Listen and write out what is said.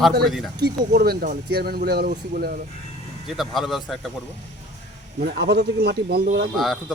বার করে দিই না। কি করবেন তাহলে? চেয়ারম্যান বলে গেল, ওসি বলে গেল। যেটা ভালো ব্যবস্থা একটা করবো। মানে আপাতত কি মাটি বন্ধ রাখবেন? আর এখন তো।